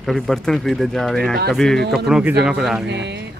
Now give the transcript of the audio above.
कभी बर्तन खरीदे जा रहे हैं, कभी कपड़ों की जगह पर आ रहे हैं।